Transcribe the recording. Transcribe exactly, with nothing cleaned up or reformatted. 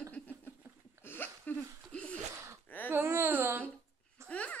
Komik.